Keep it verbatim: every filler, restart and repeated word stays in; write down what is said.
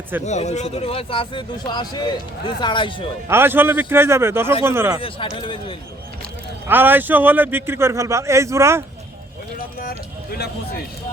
দুশো আশি, দুশো আড়াইশো। আড়াইশো হলে বিক্রি হয়ে যাবে দর্শক বন্ধুরা, ষাট হলে বেশি। আড়াইশো হলে বিক্রি করে ফেলবে। আর এই জোড়া? আপনার দুই লাখ পঁচিশ।